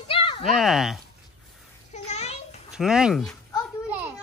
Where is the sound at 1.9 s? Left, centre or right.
Centre.